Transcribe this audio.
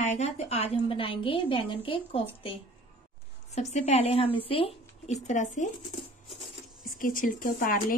आएगा। तो आज हम बनाएंगे बैंगन के कोफ्ते। सबसे पहले हम इसे इस तरह से इसके छिलके उतार लेंगे।